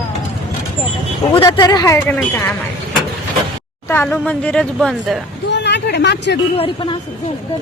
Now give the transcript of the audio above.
उद्या तरी आहे का नाही काय माहिती. चालू मंदिरच बंद. 2 आठवडे, मागच्या गुरुवारी पण असंच झालं.